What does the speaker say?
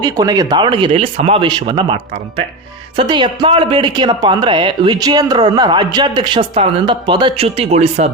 ಕೊನೆಗೆ ದಾವಣಗೆರೆಯಲ್ಲಿ ಸಮಾವೇಶವನ್ನ ಮಾಡ್ತಾರಂತೆ. ಸದ್ಯ ಯತ್ನಾಳ್ ಬೇಡಿಕೆ ಏನಪ್ಪಾ ಅಂದ್ರೆ ವಿಜಯೇಂದ್ರರನ್ನ ರಾಜ್ಯಾಧ್ಯಕ್ಷ ಸ್ಥಾನದಿಂದ ಪದಚ್ಯುತಿಗೊಳಿಸಬೇಕು.